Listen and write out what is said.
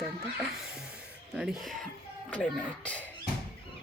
ಅಂತ. ನೋಡಿ ಕ್ಲೈಮೇಟ್.